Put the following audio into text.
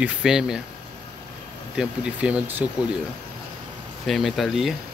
De fêmea. Tempo de fêmea do seu coleiro. Fêmea tá ali.